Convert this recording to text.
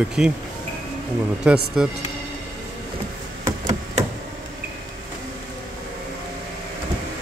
The key. I'm going to test it.